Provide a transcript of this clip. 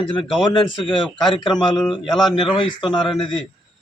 Governance కార్యక్రమాలు ఎలా నిర్వహిస్తున్నారనేది.